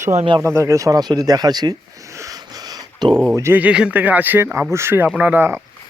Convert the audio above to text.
আমি আপনাদেরকে সরাসরি দেখাচ্ছি। তো যে যেখান থেকে আছেন অবশ্যই আপনারা।